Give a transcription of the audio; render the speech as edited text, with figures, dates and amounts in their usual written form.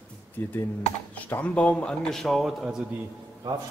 Dir den Stammbaum angeschaut, also die Grafschaft.